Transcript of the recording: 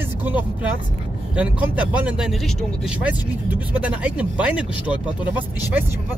Sekunde auf dem Platz, dann kommt der Ball in deine Richtung und ich weiß nicht, wie du bist über deine eigenen Beine gestolpert oder was, ich weiß nicht,